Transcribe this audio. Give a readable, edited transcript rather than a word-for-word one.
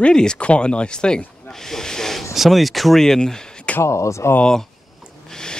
Really is quite a nice thing. Some of these Korean cars are